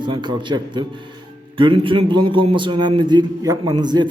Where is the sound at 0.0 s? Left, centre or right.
Centre.